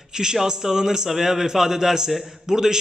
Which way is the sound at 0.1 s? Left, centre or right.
Right.